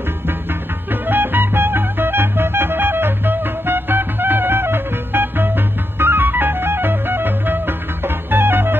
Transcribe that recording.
(no speech)